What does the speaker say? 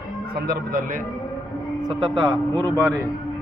ಸಂದರ್ಭದಲ್ಲಿ ಸತತ 3 ಬಾರಿ.